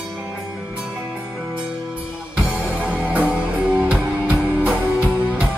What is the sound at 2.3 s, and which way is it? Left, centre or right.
Music, centre.